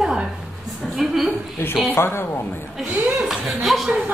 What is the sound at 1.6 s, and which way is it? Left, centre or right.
A woman's voice, left.